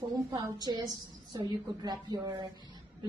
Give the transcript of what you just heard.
Foam pouches so you could wrap your